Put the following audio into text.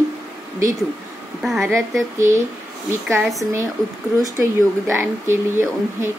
દીધું. भारत के विकास में उत्कृष्ट योगदान के लिए उन्हें।